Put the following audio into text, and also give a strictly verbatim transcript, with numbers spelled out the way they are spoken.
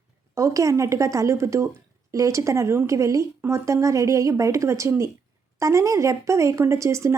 Okay అన్నట్టుగా తలూపుతూ లేచి తన రూమ్కి వెళ్ళి మొత్తంగా రెడీ అయ్యి బయటకు వచ్చింది. తనని రెప్ప వేయకుండా చూస్తున్న.